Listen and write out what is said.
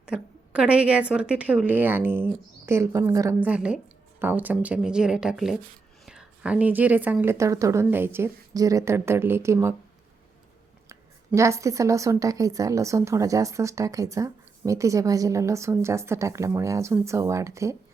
तर कढई गॅसवरती ठेवली आणि तेल पण गरम झाले. पाव चमचे मी जिरे टाकले आणि जिरे चांगले तडतडून द्यायचे. जिरे तडतडले की मग जास्तीचा लसूण टाकायचा. लसूण थोडा जास्तच टाकायचा. मेथीच्या भाजीला लसूण जास्त टाकल्यामुळे अजून चव वाढते.